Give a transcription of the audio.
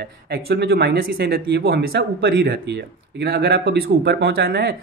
Actual में जो minus की साइन रहती है वो हमेशा ऊपर ही रहती है, लेकिन अगर आपको अब इसको ऊपर पहुंचाना है।